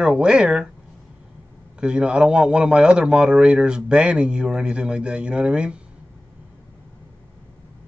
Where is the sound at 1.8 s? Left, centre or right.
Centre.